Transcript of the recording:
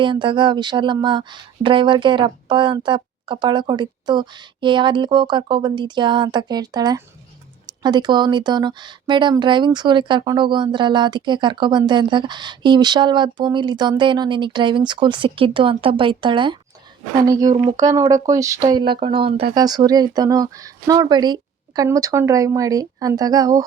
ಅಂದಾಗ ವಿಶಾಲಮ್ಮ ಡ್ರೈವರ್ಗೆ ರಪ್ಪ ಅಂತ ಕಪಾಳಕ್ಕೆ ಹೊಡಿತು, ಎಲ್ಲಿಗೋ ಕರ್ಕೊಬಂದಿದ್ಯಾ ಅಂತ ಕೇಳ್ತಾಳೆ. ಅದಕ್ಕೆ ಅವನಿದ್ದವನು, ಮೇಡಮ್ ಡ್ರೈವಿಂಗ್ ಸ್ಕೂಲಿಗೆ ಕರ್ಕೊಂಡೋಗು ಅಂದ್ರಲ್ಲ ಅದಕ್ಕೆ ಕರ್ಕೊಬಂದೆ ಅಂದಾಗ, ಈ ವಿಶಾಲವಾದ ಭೂಮಿಲಿ ಇದೊಂದೇನೋ ನಿನಗೆ ಡ್ರೈವಿಂಗ್ ಸ್ಕೂಲ್ ಸಿಕ್ಕಿದ್ದು ಅಂತ ಬೈತಾಳೆ. ನನಗೆ ಇವ್ರ ಮುಖ ನೋಡೋಕ್ಕೂ ಇಷ್ಟ ಇಲ್ಲ ಕಣೋ ಅಂದಾಗ ಸೂರ್ಯ ಇದ್ದವನು, ನೋಡಬೇಡಿ ಕಣ್ಮುಚ್ಕೊಂಡು ಡ್ರೈವ್ ಮಾಡಿ ಅಂದಾಗ, ಓಹ್.